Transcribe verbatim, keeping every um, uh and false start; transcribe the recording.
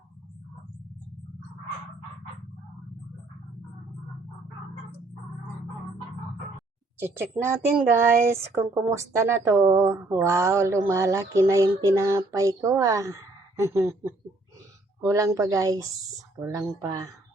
Check natin guys kung kumusta na to. Wow, lumalaki na yung tinapay ko ah. Kulang pa guys, kulang pa.